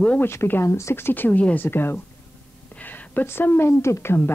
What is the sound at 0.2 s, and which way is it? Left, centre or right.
A woman's voice, left.